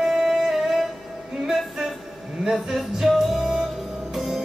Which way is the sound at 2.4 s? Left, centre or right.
Centre.